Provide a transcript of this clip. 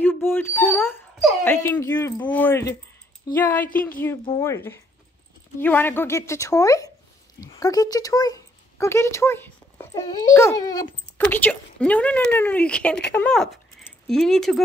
You bored, Puma? I think you're bored. Yeah, I think you're bored. You want to go get the toy? Go get the toy. Go get a toy. Go. Go get your... No, no, no, no, no. You can't come up. You need to go.